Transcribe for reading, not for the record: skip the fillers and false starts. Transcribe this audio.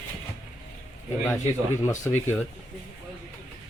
हे बघा, असे फ्रीज मस्तपैकी आहेत.